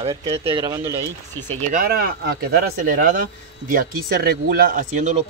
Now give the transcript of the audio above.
A ver, quédate grabándole ahí. Si se llegara a quedar acelerada, de aquí se regula haciéndolo.